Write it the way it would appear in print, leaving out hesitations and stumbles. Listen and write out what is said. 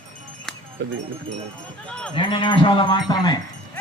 2 నిమిషాలు మాత్రమే.